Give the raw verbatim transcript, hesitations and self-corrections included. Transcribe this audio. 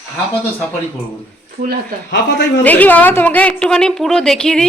Half হাতা safari করবো না। ফুল হাতা। হাফ হাতাই ভালো। দেখি বাবা, তোমাকে একটুখানি পুরো দেখিয়ে দিই।